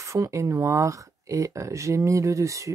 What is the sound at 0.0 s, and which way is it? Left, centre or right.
Speech, right.